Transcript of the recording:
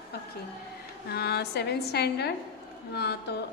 Okay, seventh standard. तो.